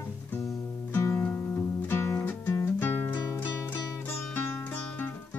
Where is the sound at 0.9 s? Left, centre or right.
Left.